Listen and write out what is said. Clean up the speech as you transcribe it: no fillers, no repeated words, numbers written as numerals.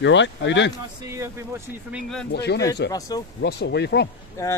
You all right? How are you doing? Nice to see you. I've been watching you from England. What's your name, sir? Russell. Russell, where are you from?